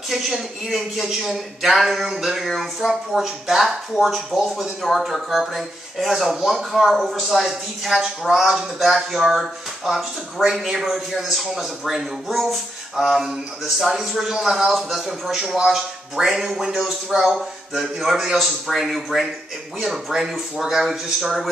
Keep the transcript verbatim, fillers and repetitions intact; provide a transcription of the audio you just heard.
Kitchen, eat-in kitchen, dining room, living room, front porch, back porch, both with indoor outdoor carpeting. It has a one-car oversized detached garage in the backyard. Uh, just a great neighborhood here. This home has a brand new roof. Um, the siding's original in the house, but that's been pressure washed. Brand new windows throughout. The you know everything else is brand new. Brand. We have a brand new floor guy we've just started with.